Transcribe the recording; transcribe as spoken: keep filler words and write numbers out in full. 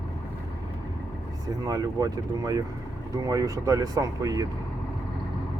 Сигналю баті, думаю, думаю, що далі сам поїду.